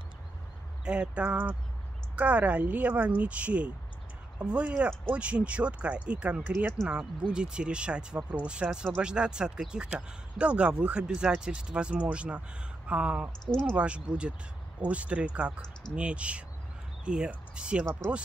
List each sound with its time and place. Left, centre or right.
0.8 s speech: centre
6.4 s speech: right
6.9 s speech: centre
13.5 s speech: centre
13.7 s speech: centre